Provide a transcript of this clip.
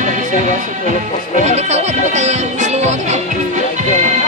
Saya rasa kalau Ada kawat dia pakai yang seluar tu kan?